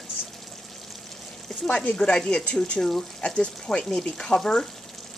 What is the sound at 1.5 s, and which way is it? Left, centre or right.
Speech, centre.